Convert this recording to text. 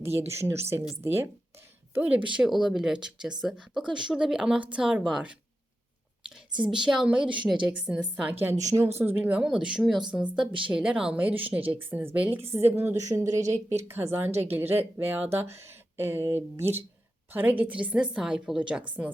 Diye düşünürseniz diye. Böyle bir şey olabilir açıkçası. Bakın şurada bir anahtar var. Siz bir şey almayı düşüneceksiniz sanki. Yani düşünüyor musunuz bilmiyorum ama düşünmüyorsanız da bir şeyler almayı düşüneceksiniz. Belli ki size bunu düşündürecek bir kazanca, gelire veya da bir para getirisine sahip olacaksınız.